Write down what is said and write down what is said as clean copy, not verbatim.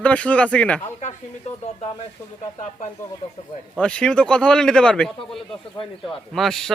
সুযোগ আছে কিনা? হালকা সীমিত দরদামের সুযোগ আছে, আপ্যায়ন করবো দর্শক ভাই। ও, সীমিত কথা বলে নিতে পারবে। কথা বলে দর্শক ভাই নিতে পারবে।